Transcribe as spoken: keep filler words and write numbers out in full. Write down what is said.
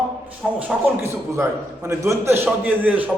সকল কিছু বোঝায়, মানে দন্তের স দিয়ে যে।